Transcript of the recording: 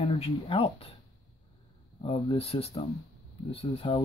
Energy out of this system. This is how